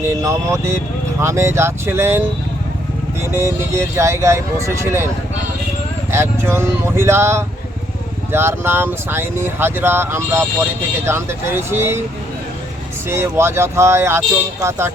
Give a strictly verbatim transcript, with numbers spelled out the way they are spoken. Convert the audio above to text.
তিনি নবদ্বীপ ধামে যাচ্ছিলেন, তিনি নিজের জায়গায় বসেছিলেন। একজন মহিলা, যার নাম সাইনি হাজরা, আমরা পরে থেকে জানতে পেরেছি, সে অযথায় আচমকা তাকে।